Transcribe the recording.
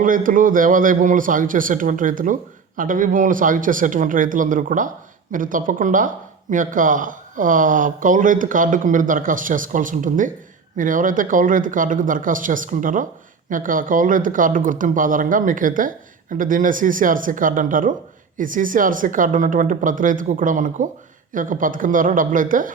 రైతులు, దేవాదాయ భూములు సాగు చేసేటువంటి రైతులు, అటవీ భూములు సాగు చేసేటువంటి రైతులందరూ కూడా మీరు తప్పకుండా మీ యొక్క కౌలు రైతు కార్డుకు మీరు దరఖాస్తు చేసుకోవాల్సి ఉంటుంది. మీరు ఎవరైతే కౌలు రైతు కార్డుకు దరఖాస్తు చేసుకుంటారో మీ యొక్క కౌలు రైతు కార్డు గుర్తింపు ఆధారంగా మీకైతే, అంటే దీన్నే CCRC card అంటారు. ఈ CCRC card ఉన్నటువంటి ప్రతి రైతుకు కూడా మనకు ఈ యొక్క పథకం ద్వారా డబ్బులు అయితే